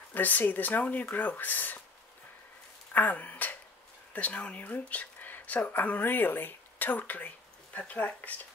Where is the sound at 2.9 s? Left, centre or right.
Left.